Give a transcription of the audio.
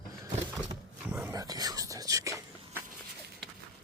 Mam jakieś chusteczki.